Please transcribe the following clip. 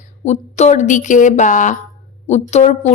উত্তর দিকে বা উত্তর।